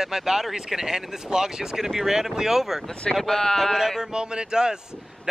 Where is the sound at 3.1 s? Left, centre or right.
Left.